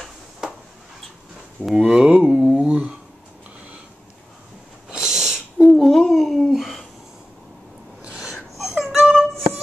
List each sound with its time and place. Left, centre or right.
1.8 s speech: centre
2.1 s a sound: centre
2.5 s speech: centre
4.8 s a sound: centre
8.0 s gasp: centre
8.5 s music: centre